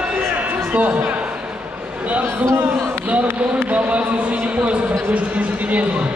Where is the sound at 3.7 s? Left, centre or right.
Right.